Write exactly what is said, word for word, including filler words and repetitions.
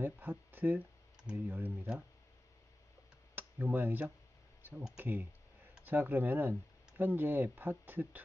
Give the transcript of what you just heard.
파트 얘를 열립니다. 요 모양이죠? 자, 오케이. 자, 그러면은 현재 파트 이.